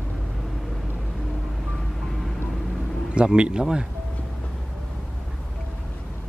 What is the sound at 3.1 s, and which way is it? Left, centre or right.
Speech, right.